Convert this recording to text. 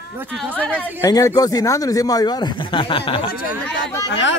En el cocinando lo hicimos avivar.